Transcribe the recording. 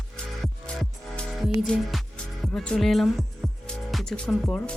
তো এই যে এবার চলে এলাম কিছুক্ষণ পর।